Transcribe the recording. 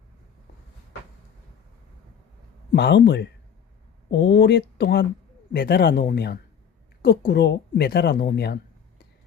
마음을 오랫동안 매달아 놓으면, 거꾸로 매달아 놓으면.